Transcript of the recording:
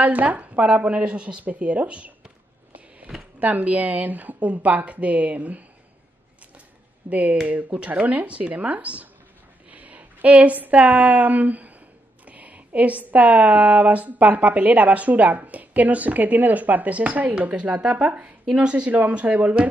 Falda para poner esos especieros. También un pack de cucharones y demás. Esta papelera basura que tiene dos partes, esa y lo que es la tapa, y no sé si lo vamos a devolver.